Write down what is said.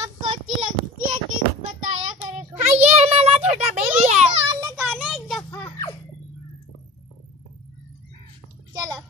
आपको अच्छी लगती है कि बताया करे। हाँ, ये हमारा छोटा बेबी है। लगाना एक दफा। चलो।